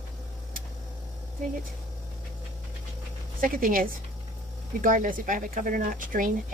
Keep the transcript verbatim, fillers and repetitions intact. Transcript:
Dang it. Second thing is, regardless if I have it covered or not, strain.